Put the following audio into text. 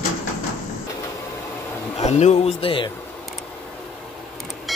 I knew it was there.